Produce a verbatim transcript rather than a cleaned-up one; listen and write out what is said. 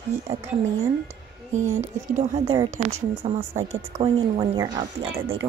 A command, and if you don't have their attention, it's almost like it's going in one ear out the other. They don't.